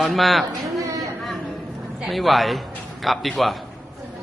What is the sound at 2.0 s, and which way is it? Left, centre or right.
A man's voice, centre.